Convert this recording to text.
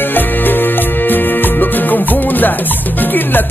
No te confundas, que la